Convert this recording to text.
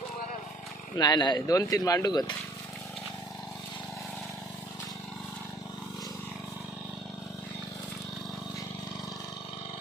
नाही नाही, दोन तीन मांडूगत.